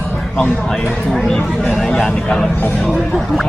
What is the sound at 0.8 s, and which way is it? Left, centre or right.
Speech, left.